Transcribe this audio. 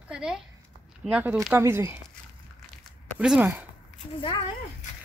Къде? Някъде оттам идвай. Влизаме. Да, е.